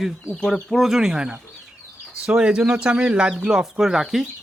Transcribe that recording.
উপরে প্রয়োজনই হয় না। সো এই জন্য হচ্ছে আমি লাইটগুলো অফ করে রাখি।